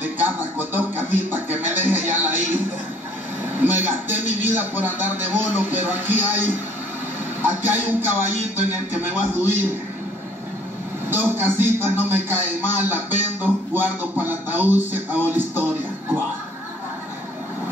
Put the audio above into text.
De casa con dos casitas que me deje ya la hice. Me gasté mi vida por andar de bolo, pero aquí hay un caballito en el que me voy a subir. Dos casitas no me caen mal, las vendo, guardo para el ataúd, se acabó la historia.